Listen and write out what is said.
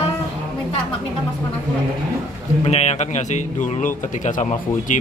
Minta masukan aku. Menyayangkan nggak sih dulu ketika sama Fuji?